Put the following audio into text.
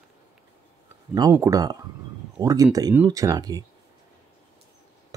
ನಾವು ಕೂಡ ಅವ್ರಿಗಿಂತ ಇನ್ನೂ ಚೆನ್ನಾಗಿ.